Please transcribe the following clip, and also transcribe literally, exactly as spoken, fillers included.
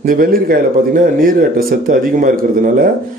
இந்த வெள்ளரிக்காயில் பார்த்தீங்கன்னா நீரேற்ற சத்து அதிகமாக இருக்கிறதுனால.